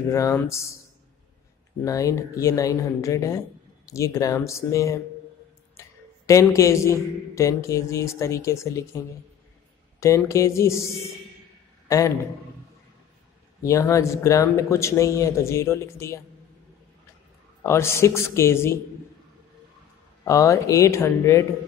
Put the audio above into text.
Grams, 9, ये 900 है, ये ग्राम्स में है। 10 kg, 10 kg इस तरीके से लिखेंगे, 10 kg and यहाँ ग्राम में कुछ नहीं है तो 0 लिख दिया। और 6 kg और 800।